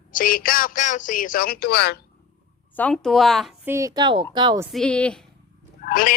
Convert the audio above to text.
4994สองตัว สองตัว4994 เน้